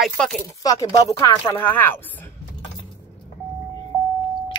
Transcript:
Fucking bubble car in front of her house.